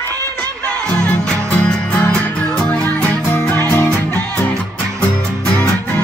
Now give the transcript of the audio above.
(no speech)